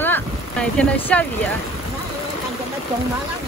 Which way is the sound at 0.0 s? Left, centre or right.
Centre.